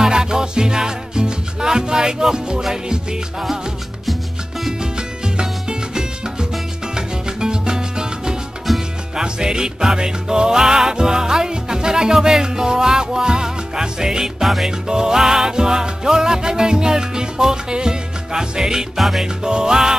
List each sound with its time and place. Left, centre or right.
0.0 s music: right
4.0 s music: centre
4.7 s music: right
8.7 s music: centre
9.1 s music: right
14.4 s music: centre
14.7 s music: right
18.9 s music: centre
19.2 s music: right